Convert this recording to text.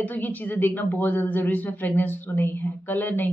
तो ये चीज़ें देखना बहुत ज़्यादा ज़रूरी है। इसमें फ्रेगनेंस तो नहीं है, कलर नहीं।